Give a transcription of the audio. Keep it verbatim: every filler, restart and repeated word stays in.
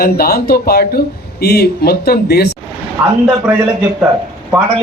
And దాంతో పాటు ఈ మొత్తం దేశ అందరు ప్రజలకు చెప్తారు. పాటలు.